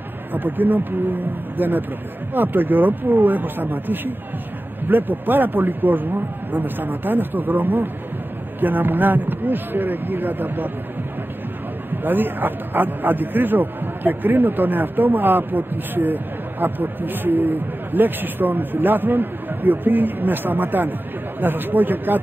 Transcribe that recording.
Από εκείνο που δεν έπρεπε. Από τον καιρό που έχω σταματήσει, βλέπω πάρα πολύ κόσμο να με σταματάνε στον δρόμο και να μου λένε «Πού είσαι ρε γίγαντα Μπάμπη». Δηλαδή αντικρίζω και κρίνω τον εαυτό μου από τις λέξεις των φιλάθλων οι οποίοι με σταματάνε. Να σας πω και κάτι.